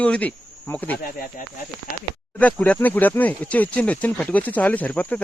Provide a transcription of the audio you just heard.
ఇది మొక్కది. కుడేస్తుంది కుడేస్తుంది. వచ్చి వచ్చింది వచ్చింది, పట్టుకొచ్చి చాలు, సరిపోతుంది.